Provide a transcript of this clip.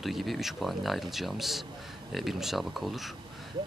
Gibi 3 puan ile ayrılacağımız bir müsabaka olur.